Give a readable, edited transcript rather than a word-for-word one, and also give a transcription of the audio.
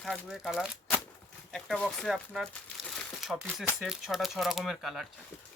থাকবে কালার। একটা বক্সে আপনার 6 পিসের সেট, ছটা ছ রকমের কালার।